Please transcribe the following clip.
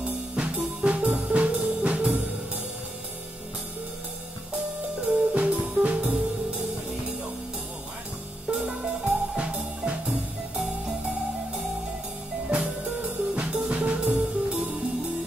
(no speech)